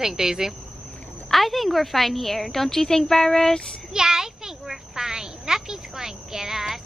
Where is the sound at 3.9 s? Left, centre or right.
Right.